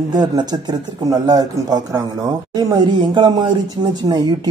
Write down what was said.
எந்த நட்சத்திரத்திற்கும் நல்லா இருக்குன்னு பாக்குறாங்களோ, அதே மாதிரி எங்களை மாதிரி சின்ன சின்ன யூடியூப்.